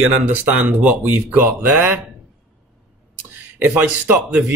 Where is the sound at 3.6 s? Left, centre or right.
Right.